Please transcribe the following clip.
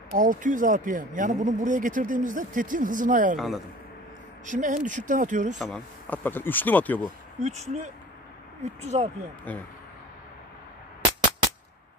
600 RPM. Yani bunu buraya getirdiğimizde tetiğin hızını ayarlıyor. Anladım. Şimdi en düşükten atıyoruz. Tamam. At bakalım. Üçlü mü atıyor bu? Üçlü 300 RPM. Evet.